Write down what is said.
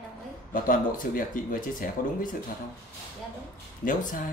Đồng ý. Và toàn bộ sự việc chị vừa chia sẻ có đúng với sự thật không? Dạ đúng. Nếu sai.